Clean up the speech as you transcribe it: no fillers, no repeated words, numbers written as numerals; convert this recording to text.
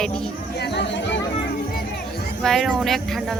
Ready. বাইরে অনেক ঠান্ডা।